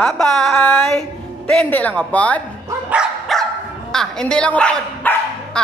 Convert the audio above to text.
Bye-bye! Te, hindi lang upod? Ah, hindi lang upod.